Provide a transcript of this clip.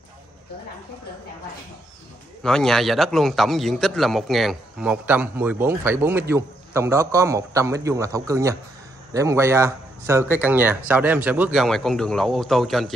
Nó nhà và đất luôn, tổng diện tích là 1.114,4 m², trong đó có 100 m² là thổ cư nha. Để mình quay sơ cái căn nhà, sau đó em sẽ bước ra ngoài con đường lộ ô tô cho anh chị.